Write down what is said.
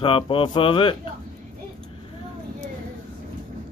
Top off of it.